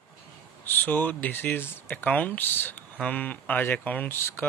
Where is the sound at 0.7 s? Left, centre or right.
Left.